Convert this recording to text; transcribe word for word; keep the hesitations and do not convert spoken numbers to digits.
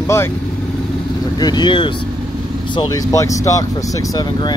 Bike. These are good years. Sold these bikes stock for six, seven grand.